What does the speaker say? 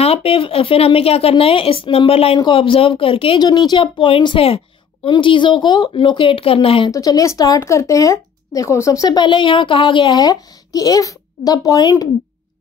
यहाँ पे फिर हमें क्या करना है, इस नंबर लाइन को ऑब्जर्व करके जो नीचे अब पॉइंट्स हैं उन चीज़ों को लोकेट करना है। तो चलिए स्टार्ट करते हैं। देखो सबसे पहले यहाँ कहा गया है कि if the point